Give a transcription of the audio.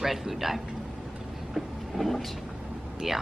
Red food dye. Yeah.